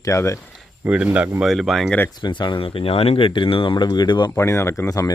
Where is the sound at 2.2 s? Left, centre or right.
Left.